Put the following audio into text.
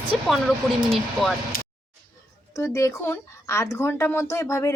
15-20 minute পর। তো দেখুন, আধ ঘন্টা মতো এভাবে।